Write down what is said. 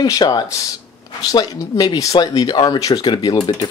Shots, maybe slightly, the armature is going to be a little bit different.